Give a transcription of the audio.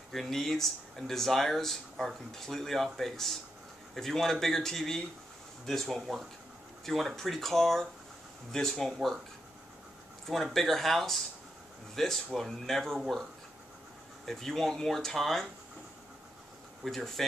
Your needs and desires are completely off base. If you want a bigger TV, this won't work. If you want a pretty car, this won't work. If you want a bigger house, this will never work. If you want more time with your family,